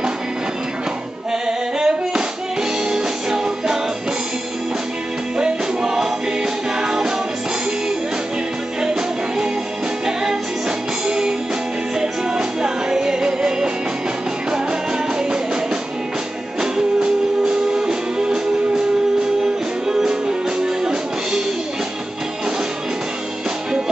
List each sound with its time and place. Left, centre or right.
1.8 s a sound: centre
2.9 s music: centre
5.4 s music: centre
11.1 s music: centre
16.7 s music: centre
19.9 s music: centre